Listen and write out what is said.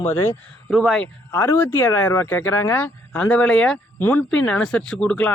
ரூபாய் 67,000 ரூபாய் கேட்குறாங்க. அந்த விலையை முன்பின் அனுசரித்து கொடுக்கலாம்.